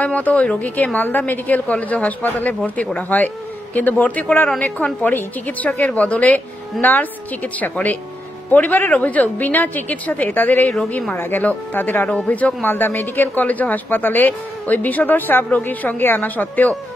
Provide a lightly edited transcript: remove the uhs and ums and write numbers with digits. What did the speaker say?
মতো ওই রোগীকে মালদা মেডিকেল কলেজ ও হাসপাতালে ভর্তি করা হয়, কিন্তু ভর্তি করার অনেকক্ষণ পরেই চিকিৎসকের বদলে নার্স চিকিৎসা করে। পরিবারের অভিযোগ, বিনা চিকিৎসাতে তাদের এই রোগী মারা গেল। তাদের আরো অভিযোগ, মালদা মেডিকেল কলেজ ও হাসপাতালে ওই বিষধর সাপ রোগীর সঙ্গে আনা সত্ত্বেও